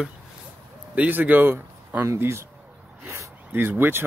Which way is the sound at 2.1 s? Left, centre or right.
Right.